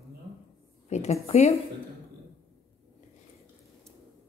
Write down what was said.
Não. Foi tranquilo? Foi tranquilo.